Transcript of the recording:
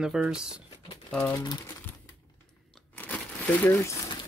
Universe figures.